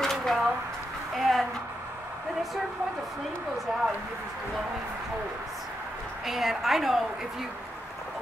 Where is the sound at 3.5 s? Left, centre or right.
Centre.